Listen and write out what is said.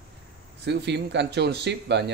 Giữ phím Ctrl Shift và nhấn.